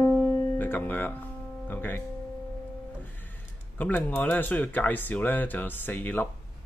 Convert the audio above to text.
你撳佢啦，OK。咁另外咧需要介紹咧就有四粒。